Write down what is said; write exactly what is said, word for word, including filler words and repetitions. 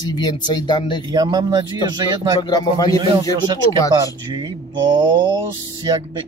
Więcej danych. Ja mam nadzieję, że To- to jednak pokombinują oprogramowanie będzie troszeczkę wypływać. Bardziej, bo jakby.